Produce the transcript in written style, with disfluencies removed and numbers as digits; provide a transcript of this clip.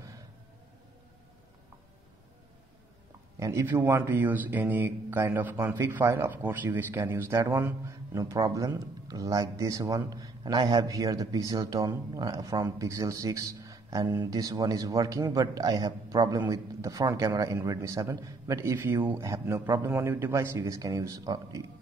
And if you want to use any kind of config file, of course you guys can use that one, no problem, like this one. And I have here the Pixeltone from Pixel 6, and this one is working, but I have problem with the front camera in Redmi 7. But if you have no problem on your device, you guys can use.